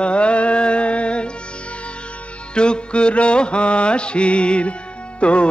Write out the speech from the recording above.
টুকরো হাসির।